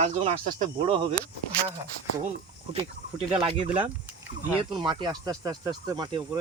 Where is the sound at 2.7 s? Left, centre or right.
Centre.